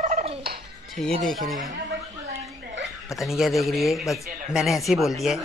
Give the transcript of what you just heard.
अच्छा ये देख रही है, पता नहीं क्या देख रही है, बस मैंने ऐसे ही बोल दिया है।